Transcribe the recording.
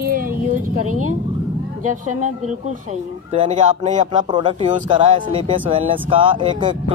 ये यूज करेंगे जब से मैं बिल्कुल सही हूँ। तो यानी कि आपने ये अपना प्रोडक्ट यूज़ करा है एस्क्लेपियस वेलनेस का एक।